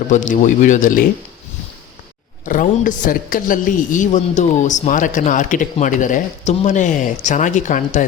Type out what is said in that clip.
ಇರ್ಬೋದು ನೀವು ಈ ವಿಡಿಯೋದಲ್ಲಿ. ರೌಂಡ್ ಸರ್ಕಲ್ನಲ್ಲಿ ಈ ಒಂದು ಸ್ಮಾರಕನ ಆರ್ಕಿಟೆಕ್ಟ್ ಮಾಡಿದ್ದಾರೆ. ತುಂಬಾನೇ ಚೆನ್ನಾಗಿ ಕಾಣ್ತಾ.